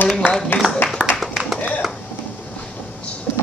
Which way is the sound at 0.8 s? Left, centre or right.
Left.